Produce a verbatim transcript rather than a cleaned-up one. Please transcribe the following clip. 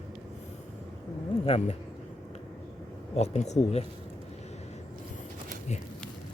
โอ้ยงามเลย ออกเป็นคู่เลย นี่